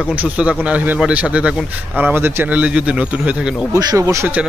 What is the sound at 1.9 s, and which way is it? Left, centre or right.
Speech, right.